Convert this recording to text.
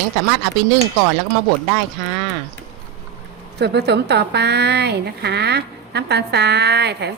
สามารถเอาไปนึ่งก่อนแล้วก็มาบดได้ค่ะ ส่วนผสมต่อไปนะคะ น้ำตาลทรายใส่